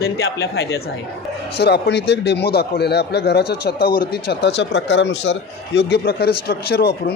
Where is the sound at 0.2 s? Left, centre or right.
Left.